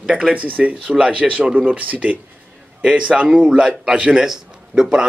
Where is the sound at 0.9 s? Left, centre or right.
Right.